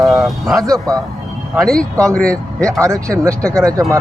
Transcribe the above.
भाजपा आणि काँग्रेस हे आरक्षण नष्ट करायच्या मार्ग.